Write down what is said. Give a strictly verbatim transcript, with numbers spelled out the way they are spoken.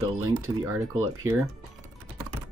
The link to the article up here.